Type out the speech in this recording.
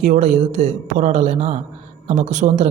எதிர்த்து போராடலைன்னா நமக்கு சுதந்திரம்.